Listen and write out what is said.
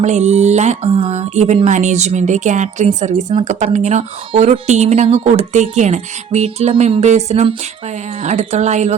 നമ്മളെല്ലാം event management, catering service എന്നൊക്കെ പറഞ്ഞിങ്ങനെ ഓരോ ടീമിനങ്ങ് കൊടുത്തേക്കാണ്. വീട്ടിലെ മെമ്പേഴ്സിനും അടുത്തുള്ള.